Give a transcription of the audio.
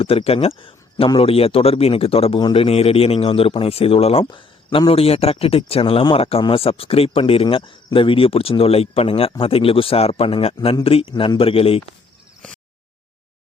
கொடுத்துருக்கேங்க. நம்மளுடைய தொடர்பு எனக்கு தொடர்பு கொண்டு நேரடியாக நீங்கள் வந்து விற்பனை செய்து கொள்ளலாம். நம்மளுடைய டிராக்டர்டெக் சேனலை மறக்காமல் சப்ஸ்கிரைப் பண்ணிடுங்க. இந்த வீடியோ பிடிச்சிருந்தோ லைக் பண்ணுங்கள், மற்றவங்களுக்கும் ஷேர் பண்ணுங்கள். நன்றி நண்பர்களே.